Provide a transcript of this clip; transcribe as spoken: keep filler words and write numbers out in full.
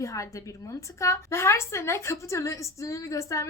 Halde bir mıntıka ve her sene Kapitol'ün üstünlüğünü göstermek.